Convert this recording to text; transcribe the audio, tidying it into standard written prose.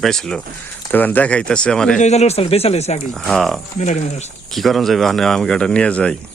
পাইছিল, তখন দেখাইতেছে আমারে। হ্যাঁ, কি করন যাবে, আমি এটা নিয়ে যাই।